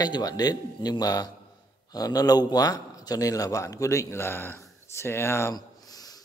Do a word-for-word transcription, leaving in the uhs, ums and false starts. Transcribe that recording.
Cách thì bạn đến nhưng mà nó lâu quá cho nên là bạn quyết định là sẽ.